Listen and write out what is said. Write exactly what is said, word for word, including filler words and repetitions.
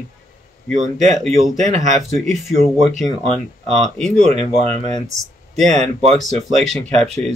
You'll then, you'll then have to, if you're working on uh, indoor environments, then box reflection capture is.